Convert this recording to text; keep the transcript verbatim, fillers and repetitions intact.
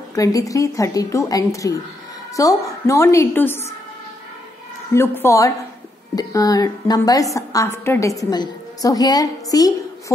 twenty-three, thirty-two and three. So no need to look for uh, numbers after decimal. So here see.